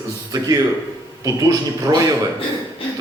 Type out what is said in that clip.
Такі потужні прояви.